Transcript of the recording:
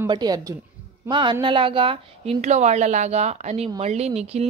అంబటి అర్జున్. మా అన్నలాగా, ఇంట్లో వాళ్ళలాగా అని మళ్ళీ నిఖిల్.